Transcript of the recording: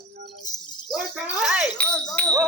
டேய்.